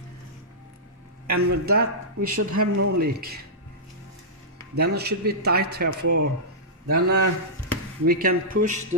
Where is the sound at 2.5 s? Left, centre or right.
Right.